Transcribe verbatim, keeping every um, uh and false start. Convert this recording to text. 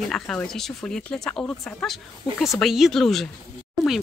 اخواتي شوفوا لي ثلاثة اورو تسعطاش وكتبيض الوجه. المهم.